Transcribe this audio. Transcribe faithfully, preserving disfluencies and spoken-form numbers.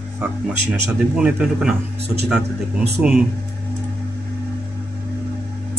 Fac mașini așa de bune? Pentru că, na, societate de consum.